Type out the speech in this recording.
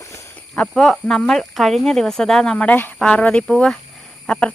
അപ്പോൾ നമ്മൾ കഴിഞ്ഞ ദിവസം നമ്മുടെ പാർവതിപ്പൂവ് അപ്പുറത്ത്.